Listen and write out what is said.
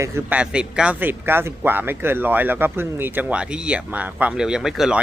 คือ 80 90 90 กว่าไม่เกิน100แล้วก็เพิ่งมีจังหวะที่เหยียบมาความเร็วยังไม่เกิน100